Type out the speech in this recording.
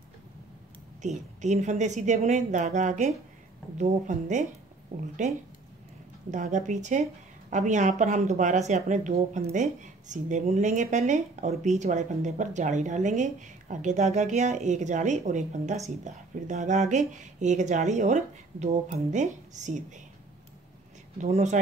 3, 3 फंदे सीधे बुने, धागा आगे, 2 फंदे उल्टे, धागा पीछे। अब यहाँ पर हम दोबारा से अपने 2 फंदे सीधे बुन लेंगे पहले और बीच वाले फंदे पर जाली डालेंगे। आगे धागा किया, एक जाली और एक फंदा सीधा, फिर धागा आगे, एक जाली और 2 फंदे सीधे, दोनों साइड।